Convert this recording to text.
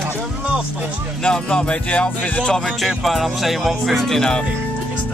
No, I'm not, mate. The outfit told me £2. I'm saying 150 now.